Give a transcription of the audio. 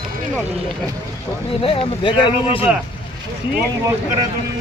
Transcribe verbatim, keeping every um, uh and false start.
ટોપી નહીં, અમે ભેગા ચાલો બાબા. ઓમ વક્રતુંડ.